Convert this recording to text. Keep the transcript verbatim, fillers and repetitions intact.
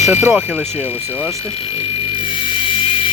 Ще трохи лишилося, бачите?